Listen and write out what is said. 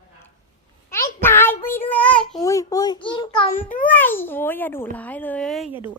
ให้ตายไปเลย อุ้ยอุ้ย กินกล่องด้วย โอ้ยอย่าดุร้ายเลย อย่าดุ